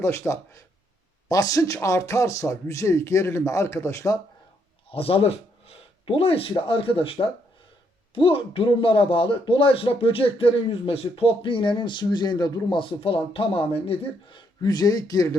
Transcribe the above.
Arkadaşlar basınç artarsa yüzey gerilimi arkadaşlar azalır. Dolayısıyla arkadaşlar bu durumlara bağlı. Dolayısıyla böceklerin yüzmesi, toplu iğnenin su yüzeyinde durması falan tamamen nedir? Yüzey gerilimi.